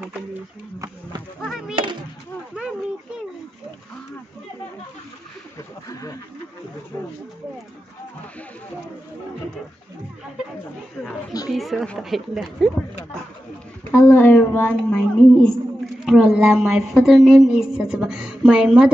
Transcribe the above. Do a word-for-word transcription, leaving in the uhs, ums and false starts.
Mommy, mommy. Hello everyone, my name is Rola. My father name is Sasaba. My mother.